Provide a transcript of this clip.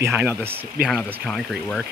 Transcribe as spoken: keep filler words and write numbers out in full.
Behind all this, behind all this concrete work.